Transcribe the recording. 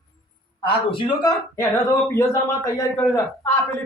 આ ડોશી જો કે એને તો પીએસઆરમાં તૈયારી કરી છે. આ પેલી.